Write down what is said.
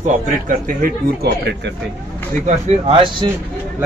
को ऑपरेट करते हैं, टूर को ऑपरेट करते हैं। एक बार फिर आज।